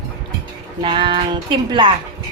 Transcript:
Ng timpla.